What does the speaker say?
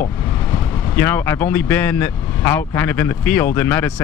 You know, I've only been out kind of in the field in medicine.